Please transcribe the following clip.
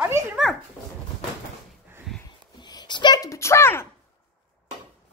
I'm using the room. Expecto Patronum!